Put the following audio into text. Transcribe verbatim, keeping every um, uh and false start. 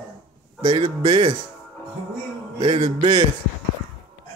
They the best. They the best.